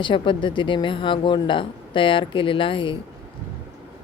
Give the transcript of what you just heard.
अशा पद्धतीने मी हा गोंडा तयार केलेला आहे.